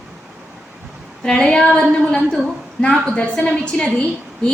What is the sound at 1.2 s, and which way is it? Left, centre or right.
Speech, centre.